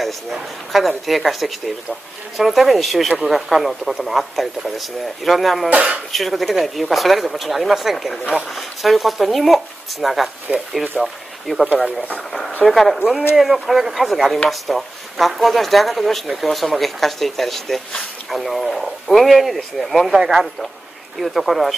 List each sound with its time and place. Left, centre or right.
0.0 s speech: centre
5.7 s speech: right
6.1 s speech: centre